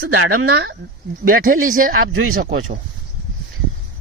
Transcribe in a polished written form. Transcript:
દાડમના બેઠેલી છે, આપ જોઈ શકો છો.